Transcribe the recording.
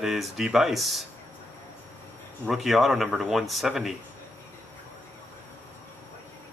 Is D-Bice. Rookie auto number to 170.